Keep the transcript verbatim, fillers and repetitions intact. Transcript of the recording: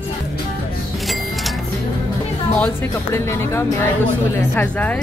Mall से कपड़े लेने का मेरा एक उसूल है, हज़ार।